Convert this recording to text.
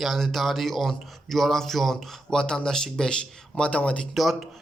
Yani tarih 10, coğrafya 10, vatandaşlık 5, matematik 4.